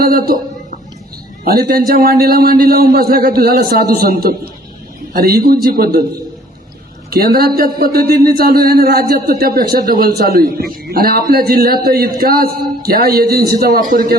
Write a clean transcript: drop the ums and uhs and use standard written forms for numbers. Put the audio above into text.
जातो आणि त्यांच्या मांडीला मांडी लावून बसला का तू झाला साधू संत. अरे, ही कोणची पद्धत? केंद्रात त्याच पद्धतीने चालू आहे आणि राज्यात तर त्यापेक्षा डबल चालू आहे. आणि आपल्या जिल्ह्यात तर इतकाच या एजन्सीचा वापर केला.